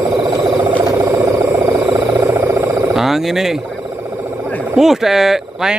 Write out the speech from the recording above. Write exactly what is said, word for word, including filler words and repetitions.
Nah, ini. Uh, dek.